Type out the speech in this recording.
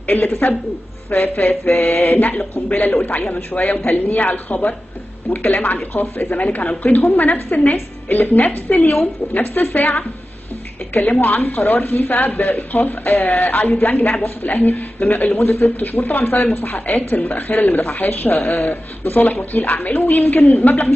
اللي تسابقوا في نقل القنبلة اللي قلت عليها من شوية وتلميع الخبر والكلام عن إيقاف الزمالك عن القيد، هم نفس الناس اللي في نفس اليوم وفي نفس الساعة اتكلموا عن قرار فيفا بإيقاف اليو ديانج لاعب وسط الأهلي لمدة 6 شهور، طبعا بسبب المستحقات المتأخرة اللي ما دفعهاش لصالح وكيل أعماله، ويمكن مبلغ.